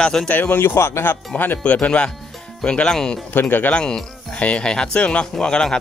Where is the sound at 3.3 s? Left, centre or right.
Left.